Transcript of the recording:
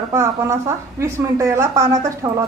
पहा, आपण असा 20 मिनटं याला पाण्यातच ठेवला.